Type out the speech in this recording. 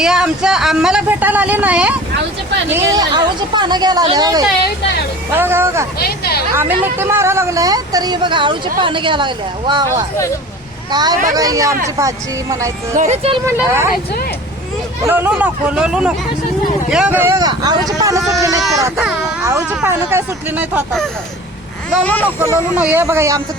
हे आमच्या आम्हाला भेटायला आले नाही, हे आळूचे पानं घ्यायला आले. हो बघा बघा, आम्ही मिठी मारायला लागलोय तरी हे बघा आळूची पानं घ्यायला लागल्या. वा वा, काय बघा ही आमची भाजी म्हणायचं. घरी चल म्हणलं. लोलू नको, लोलू नको. हे बघा, हे बघा, आळूची पानं सुटली नाहीत तर आता. आळूची पानं काय सुटली नाहीत हातात. लोलू नको, लोलू नको. हे बघा, हे आमचं.